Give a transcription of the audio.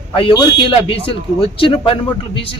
ఆ ఎవరికి ఇలా బీసీలకి వచ్చిన పనిముట్లు బీసీలు.